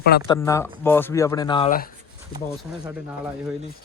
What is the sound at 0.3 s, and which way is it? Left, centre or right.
Speech, centre.